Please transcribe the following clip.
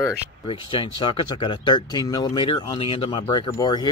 First, I've exchanged sockets. I've got a 13 millimeter on the end of my breaker bar here.